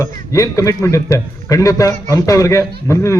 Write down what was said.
ಏನ್ ಕಮಿಟ್ಮೆಂಟ್ ಇರುತ್ತೆ, ಖಂಡಿತ ಅಂತವ್ರಿಗೆ ಮುಂದಿನ.